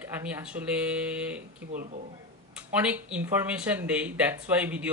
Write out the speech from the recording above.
আমি আসলে কি বলবো, অনেক ইনফরমেশন দেই, that's why video.